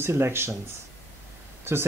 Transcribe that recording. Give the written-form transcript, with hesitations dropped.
Selections. To